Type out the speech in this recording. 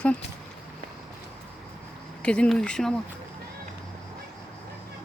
Kedinin uyuşuna bak.